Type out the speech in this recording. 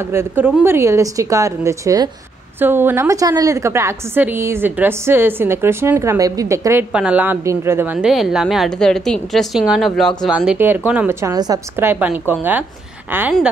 ஆகுறதுக்கு ரொம்ப ரியலிஸ்டிக்காக இருந்துச்சு. ஸோ நம்ம சேனல் இதுக்கப்புறம் ஆக்சசரிஸ், ட்ரெஸ்ஸஸ், இந்த கிருஷ்ணனுக்கு நம்ம எப்படி டெக்கரேட் பண்ணலாம் அப்படின்றது வந்து எல்லாமே அடுத்தடுத்து இன்ட்ரெஸ்டிங்கான vlogs வந்துகிட்டே இருக்கும். நம்ம சேனலை சப்ஸ்கிரைப் பண்ணிக்கோங்க. அண்ட்